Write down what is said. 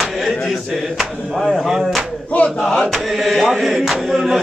जिसे खुदा देख।